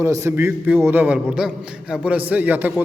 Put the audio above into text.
Burası büyük bir oda var burada. Burası yatak.